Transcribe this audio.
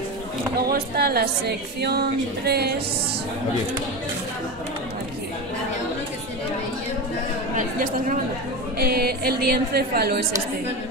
Luego está la sección 3. Aquí. Aquí. Vale, ya estás grabando. El diencéfalo es este.